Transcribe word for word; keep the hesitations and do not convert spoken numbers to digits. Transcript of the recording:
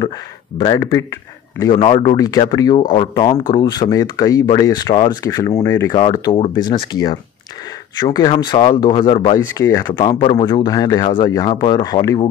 Brad Pitt, Leonardo D Caprio और Tom cruise समेत कई बड़े स्टार्स की फिल्मों ने रिकॉर्ड तोड़ बिजनेस किया। चूँकि हम साल दो हज़ार बाईस के अख्ताम पर मौजूद हैं, लिहाजा यहाँ पर हॉलीवुड।